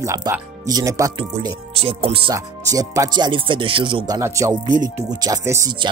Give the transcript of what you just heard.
là-bas. Je n'ai pas togolais. Tu es comme ça. Tu es parti aller faire des choses au Ghana. Tu as oublié le Togo. Tu as fait ci, tu as